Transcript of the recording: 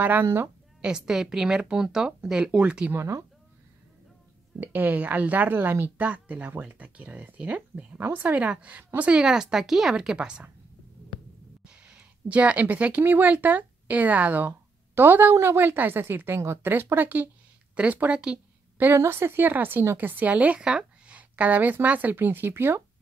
Separando este primer punto del último, ¿no? Al dar la mitad de la vuelta, quiero decir, ¿eh? Bien, vamos a ver, vamos a llegar hasta aquí a ver qué pasa. Ya empecé aquí mi vuelta, he dado toda una vuelta, es decir, tengo tres por aquí, tres por aquí, pero no se cierra, sino que se aleja cada vez más el principio.